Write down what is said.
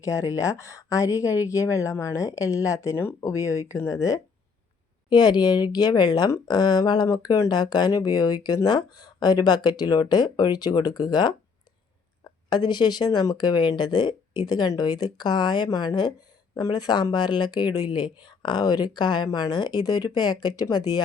ഉപയോഗിക്കാറില്ല. അരി കഴുകിയ വെള്ളമാണ് എല്ലാത്തിനും ഉപയോഗിക്കുന്നത്. ഈ അരി കഴുകിയ വെള്ളം വളമൊക്കെ ഉണ്ടാക്കാൻ ഉപയോഗിക്കുന്ന ഒരു ബക്കറ്റിലോട്ട് ഒഴിച്ചു കൊടുക്കുക. അതിനുശേഷം നമുക്ക് വേണ്ടത് ഇത് കണ്ടോ, ഇത് കായമാണ്. നമ്മൾ സാമ്പാറിലൊക്കെ ഇടില്ലേ, ആ ഒരു കായമാണ്. ഇതൊരു പാക്കറ്റ് മതി.